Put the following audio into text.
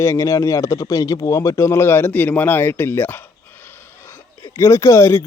എങ്ങനെയാണ് ഇനി അടുത്ത ട്രിപ്പ് എനിക്ക് പോകാൻ പറ്റുമോ എന്നുള്ള കാര്യം തീരുമാനമായിട്ടില്ല. ഇങ്ങനെ കാര്യങ്ങൾ.